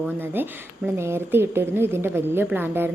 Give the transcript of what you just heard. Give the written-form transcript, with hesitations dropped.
പോകുന്നത്. നമ്മൾ നേരത്തെ ഇട്ടിരുന്നു. ഇതിന്റെ വലിയ പ്ലാന്റായിരുന്നു.